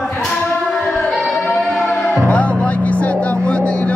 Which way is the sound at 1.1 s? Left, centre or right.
Centre.